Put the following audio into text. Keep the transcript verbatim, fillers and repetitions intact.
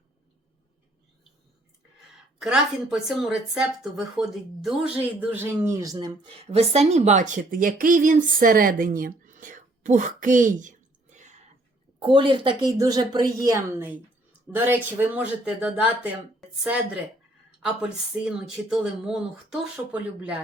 Крафін по цьому рецепту виходить дуже і дуже ніжним. Ви самі бачите, який він всередині. Пухкий. Колір такий дуже приємний. До речі, ви можете додати цедри апельсину чи то лимону, хто що полюбляє.